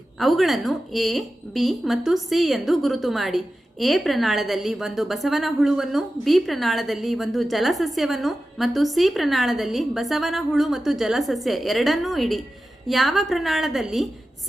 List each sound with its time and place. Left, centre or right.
0.2 s speech: centre